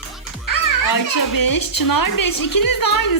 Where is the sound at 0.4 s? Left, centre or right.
Left.